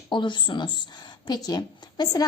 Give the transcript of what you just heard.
olursunuz. Peki mesela.